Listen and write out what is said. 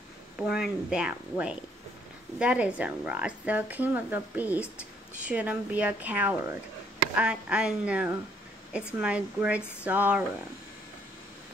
Born that way. That isn't right. The king of the beasts shouldn't be a coward. I know. It's my great sorrow.